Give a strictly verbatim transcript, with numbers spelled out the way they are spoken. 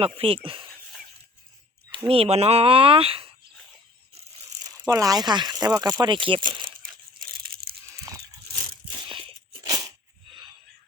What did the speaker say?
หมักพริก มีบ่เนาะ บ่หลายค่ะ แต่ว่าก็พอได้เก็บ